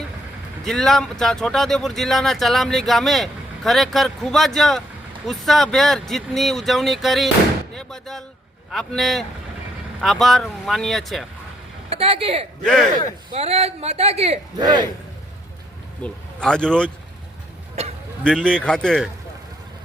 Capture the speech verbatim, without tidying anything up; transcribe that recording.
જિલ્લા છોટાઉદેપુર જિલ્લાના ચલામલી ગામે ખરેખર ખૂબ જ ઉત્સાહભેર જીતની ઉજવણી કરી, તે બદલ આપને આભાર માનીએ છીએ. માતા કી જય! ભારત માતા કી. આજ રોજ દિલ્હી ખાતે.